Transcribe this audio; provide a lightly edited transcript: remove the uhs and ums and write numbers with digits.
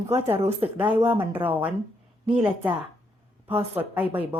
ก็จะรู้สึกได้ว่ามันร้อน นี่แหละจ้ะ พอสวดไปบ่อยๆ